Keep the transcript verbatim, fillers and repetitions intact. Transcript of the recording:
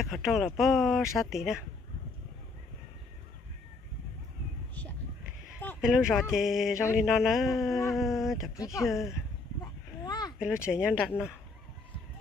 Họ trong là bao sát tí nè. Bây giờ rồi thì trong đi nó nó chả có chưa. Bây giờ trẻ nhân đặt nó.